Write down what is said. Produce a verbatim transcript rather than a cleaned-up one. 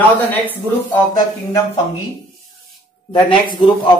Now the next group of the kingdom fungi, the next group of